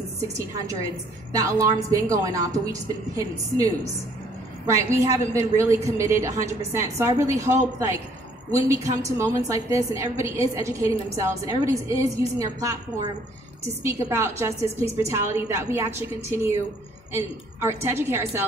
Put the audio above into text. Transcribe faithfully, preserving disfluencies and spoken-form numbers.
The sixteen hundreds, that alarm's been going off, but we've just been hitting snooze, right? We haven't been really committed a hundred percent. So I really hope, like, when we come to moments like this and everybody is educating themselves and everybody is using their platform to speak about justice, police brutality, that we actually continue and are, to educate ourselves.